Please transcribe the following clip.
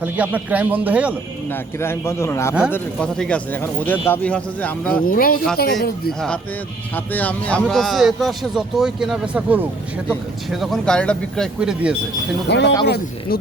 তাহলে কি আপনার ক্রাইম বন্ধ হয়ে গেল? না, ক্রাইম বন্ধ হলো না। আপনাদের কথা ঠিক আছে। এখন ওদের দাবি হচ্ছে যে আমরা ওরা ওদের টাকা ফেরত দিক। সাথে সাথে আমি আমরা বলছি এটা সে যতই কেনা বেচা করুক, সে যখন গাড়িটা বিক্রয় করে দিয়েছে, সে নতুন একটা কাগজ। অপরাধী।